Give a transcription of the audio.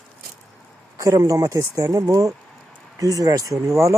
Kırım domateslerini bu düz versiyonu yuvarlak.